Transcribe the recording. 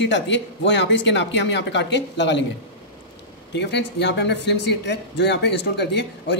Seat आती है वो यहाँ पे इसके नाप की हम यहाँ पे काट के लगा लेंगे। ठीक है फ्रेंड्स, यहाँ पे हमने फिल्म सीट है जो यहाँ पे इंस्टॉल कर दी है और।